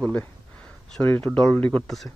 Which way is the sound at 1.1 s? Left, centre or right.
Centre.